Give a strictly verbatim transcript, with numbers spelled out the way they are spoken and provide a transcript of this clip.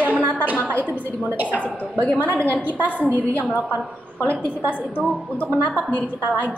Yang menatap, maka itu bisa dimonetisasi itu. Bagaimana dengan kita sendiri yang melakukan kolektivitas itu untuk menatap diri kita lagi?